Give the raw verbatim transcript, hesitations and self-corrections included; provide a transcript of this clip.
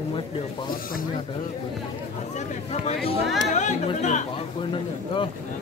Must dia pa nya da. Must dia pa ko na.